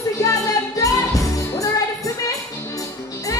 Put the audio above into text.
The girl them there. Wanna ready for me?